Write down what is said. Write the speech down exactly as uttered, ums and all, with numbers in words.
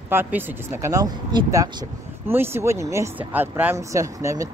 Подписывайтесь на канал. И также мы сегодня вместе отправимся на метро.